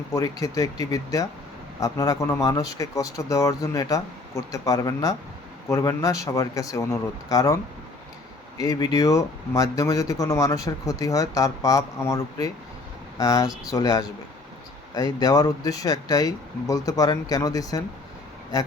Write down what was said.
পরীক্ষিত একটি বিদ্যা। আপনারা কোনো মানুষকে কষ্ট দেওয়ার জন্য এটা করতে পারবেন না, করবেন না, সবার কাছে অনুরোধ। কারণ এই ভিডিও মাধ্যমে যদি কোনো মানুষের ক্ষতি হয়, তার পাপ আমার উপরে চলে আসবে। তাই দেওয়ার উদ্দেশ্য একটাই, বলতে পারেন কেন দিছেন।